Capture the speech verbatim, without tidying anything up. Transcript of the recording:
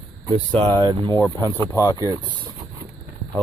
This side, more pencil pockets. I